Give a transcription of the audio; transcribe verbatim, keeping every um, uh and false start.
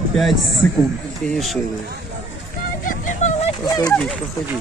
П'ять секунд. Финиширует. Проходить, проходить.